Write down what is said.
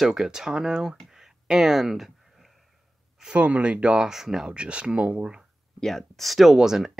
Ahsoka Tano, and formerly Darth, now just Maul. Yeah, still wasn't